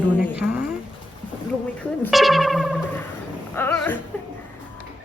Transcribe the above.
ดูนะคะ ลุกไม่ขึ้น